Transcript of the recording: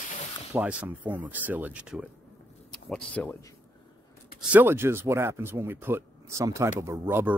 Apply some form of sillage to it. What's sillage? Sillage is what happens when we put some type of a rubber